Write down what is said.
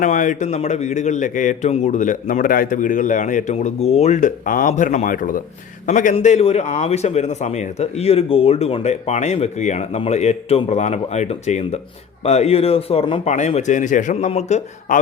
പ്രധാനമായിട്ടും നമ്മുടെ വീടുകളിലൊക്കെ ഏറ്റവും കൂടുതൽ, നമ്മുടെ രാജ്യത്തെ വീടുകളിലാണ് ഏറ്റവും കൂടുതൽ ഗോൾഡ് ആഭരണമായിട്ടുള്ളത്. നമുക്ക് എന്തെങ്കിലും ഒരു ആവശ്യം വരുന്ന സമയത്ത് ഈ ഒരു ഗോൾഡ് കൊണ്ട് പണയം വെക്കുകയാണ് നമ്മൾ ഏറ്റവും പ്രധാനമായിട്ടും ചെയ്യുന്നത്. ഈ ഒരു സ്വർണം പണയം വെച്ചതിന് ശേഷം നമുക്ക്